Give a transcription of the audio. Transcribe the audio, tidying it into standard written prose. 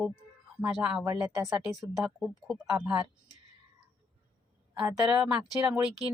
खूप माझ्या आवडल्या, त्यासाठी सुद्धा खूप खूप आभार. तर मागची रांगोळी की.